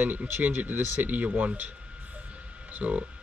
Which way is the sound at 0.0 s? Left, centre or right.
Right.